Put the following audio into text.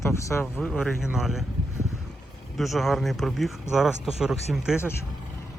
Та все в оригіналі. Дуже гарний пробіг. Зараз 147 тисяч.